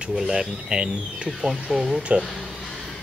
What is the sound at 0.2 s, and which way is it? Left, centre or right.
Speech, centre.